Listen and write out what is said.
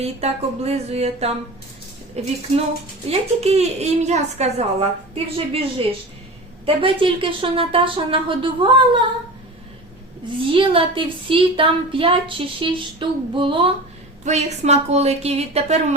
І так облизує там вікно. Я тільки ім'я сказала, ти вже біжиш. Тебе тільки що Наташа нагодувала, з'їла ти всі, там 5 чи 6 штук було твоїх смаколиків, і тепер у